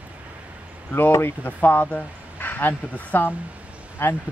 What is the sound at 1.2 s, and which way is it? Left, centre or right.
Speech, left.